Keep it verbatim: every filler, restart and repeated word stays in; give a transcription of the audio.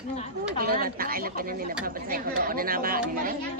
ก็เลยว่าตายแล้วเป็นนั่นนี่นะพระประชัยเขาดอกในหน้าบ้านนี่นะ.